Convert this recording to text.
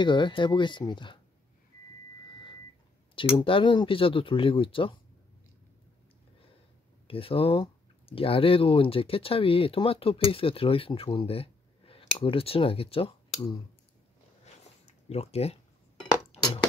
을 해보겠습니다. 지금 다른 피자도 돌리고 있죠? 그래서 이 아래도 이제 케찹이 토마토 페이스트가 들어있으면 좋은데 그렇지는 않겠죠? 이렇게.